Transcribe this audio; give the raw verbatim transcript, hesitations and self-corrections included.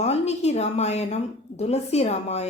Valmiki Ramayanam, Thulasi Ramayanam.